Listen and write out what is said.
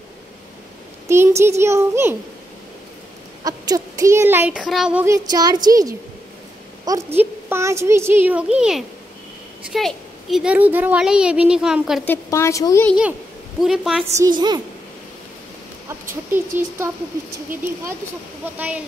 तीन चीज़ ये हो गई। अब चौथी ये लाइट ख़राब हो गई, चार चीज़। और ये पांचवी चीज़ हो गई है, इसका इधर उधर वाले ये भी नहीं काम करते। पांच हो गए, ये पूरे पांच चीज़ हैं। अब छठी चीज़ तो आपको पीछे की दिखा तो सबको पता है।